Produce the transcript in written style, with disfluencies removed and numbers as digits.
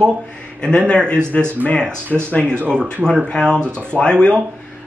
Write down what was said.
And then there is this mast. This thing is over 200 pounds. It's a flywheel.